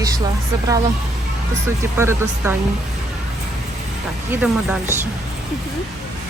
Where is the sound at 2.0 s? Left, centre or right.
Centre.